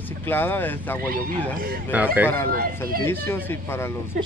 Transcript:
Reciclada es agua llovida, ¿verdad? Para los servicios y para los.